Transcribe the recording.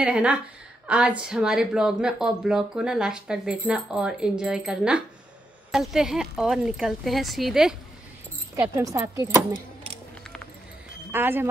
रहना आज हमारे ब्लॉग में और ब्लॉग को ना लास्ट तक देखना और एंजॉय करना। चलते हैं और निकलते हैं सीधे कैप्टन साहब के घर में। आज।